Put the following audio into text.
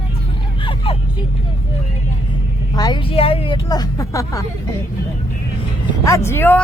ભાઈજી આવ્યું એટલે આ જીઓ.